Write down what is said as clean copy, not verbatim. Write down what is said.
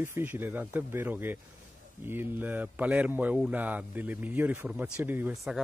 Difficile, tant'è vero che il Palermo è una delle migliori formazioni di questa